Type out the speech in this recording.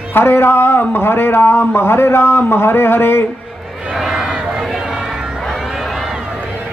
Hare Ram Hare Ram Hare Ram Hare Hare.